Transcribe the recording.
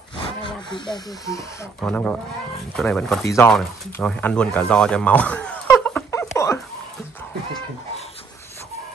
Ngon lắm các bạn. Chỗ này vẫn còn tí giò này. Rồi ăn luôn cả giò cho máu.